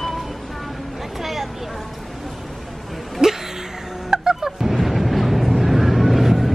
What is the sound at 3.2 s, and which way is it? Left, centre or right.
Music, centre.